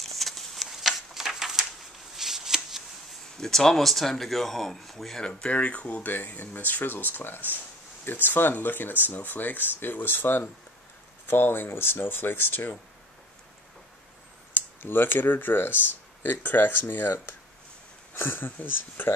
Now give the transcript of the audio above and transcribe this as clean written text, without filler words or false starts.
It's almost time to go home. We had a very cool day in Miss Frizzle's class. It's fun looking at snowflakes. It was fun falling with snowflakes too. Look at her dress. It cracks me up.